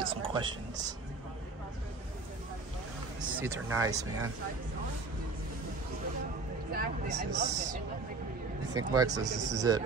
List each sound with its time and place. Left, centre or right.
0.0 s speech: centre
3.2 s a sound: centre
3.7 s speech: centre
6.7 s speech: right
7.2 s speech: right
8.7 s speech: centre
9.3 s speech: right